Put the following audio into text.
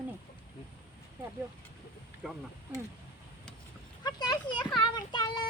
นี่ แซ่บอยู่ จ้ำนะ เขาจะสีขาวเหมือนกันเล